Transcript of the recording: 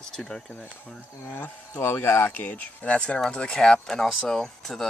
It's too dark in that corner. Yeah. Well, we got Ocgauge. And that's going to run to the cap and also to the